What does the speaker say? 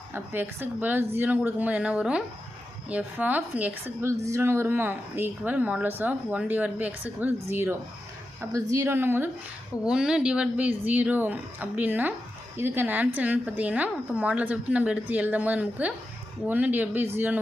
அப்போ எக்ஸுக்கு பதிலாக ஜீரோன்னு கொடுக்கும்போது என்ன வரும்? எஃப் ஆஃப் எக்ஸுக்கு பதில் ஜீரோன்னு வருமா? Equal modulus of one divide by எக்ஸுக்கு பதில் ஜீரோ. அப்போ ஜீரோன்னும் போது ஒன்று divide by zero அப்படின்னா இதுக்கான ஆன்சர் என்னென்னு பார்த்தீங்கன்னா, இப்போ மாடலஸை விட்டு நம்ம எடுத்து எழுதும் போது நமக்கு ஒன்று டிவைட் பை ஜீரோன்னு.